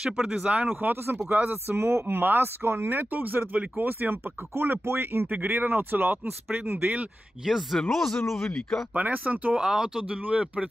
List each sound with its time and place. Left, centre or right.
0.0 s speech: centre
0.7 s speech: right
7.4 s speech: centre
8.9 s speech: right
9.6 s speech: centre